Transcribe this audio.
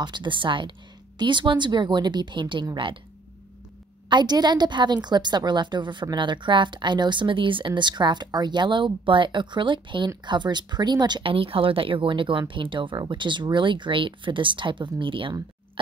Off to the side. These ones we are going to be painting red. I did end up having clips that were left over from another craft. I know some of these in this craft are yellow, but acrylic paint covers pretty much any color that you're going to go and paint over, which is really great for this type of medium.